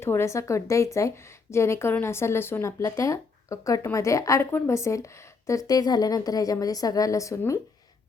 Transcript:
थोडासा कट द्यायचा आहे, जेणेकरून असा लसूण आपला त्या कटमध्ये अडकून बसेल. तर ते झाल्यानंतर ह्याच्यामध्ये सगळा लसूण मी